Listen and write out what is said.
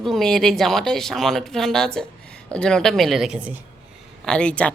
শুধু মেয়ের এই জামাটাই সামান্য একটু ঠান্ডা আছে, ওই জন্য ওটা মেলে রেখেছি। আর এই চার।